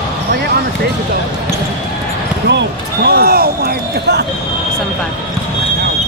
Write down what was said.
I get on the stage with though. Go, go. Oh my God. 7-5.